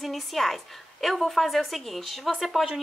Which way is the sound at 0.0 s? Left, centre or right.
Centre.